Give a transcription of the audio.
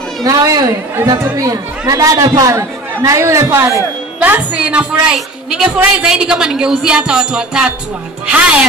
Na wewe utatumia, na dada pale, na yule pale. Basi nafurahi. Ningefurahi zaidi kama ningeuzia hata watu watatu hata. Haya.